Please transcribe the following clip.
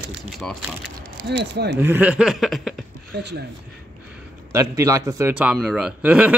Since last time. Yeah, it's fine. Fetch land. That'd be like the third time in a row.